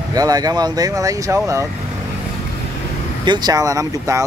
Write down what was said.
Gửi lời cảm ơn Tiến mới lấy số được. Trước sau là 50 tờ.